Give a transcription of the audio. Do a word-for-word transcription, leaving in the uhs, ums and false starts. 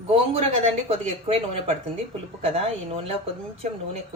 గోంగూర కదండి, కొద్దిగా ఎక్కువే నూనె పడుతుంది, పులుపు కదా. ఈ నూనెలో కొంచెం నూనె ఎక్కువ.